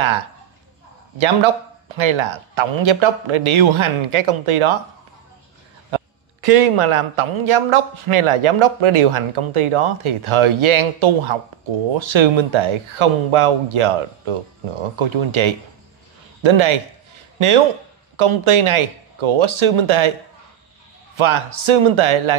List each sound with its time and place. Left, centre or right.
0.0 s speech: right
5.9 s speech: right
16.4 s a sound: right
18.1 s speech: right
21.2 s speech: right